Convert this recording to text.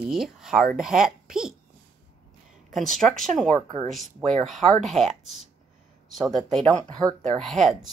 Hard Hat Pete. Construction workers wear hard hats so that they don't hurt their heads.